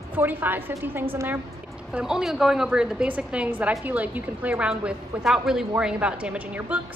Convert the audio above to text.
45, 50 things in there. But I'm only going over the basic things that I feel like you can play around with without really worrying about damaging your books.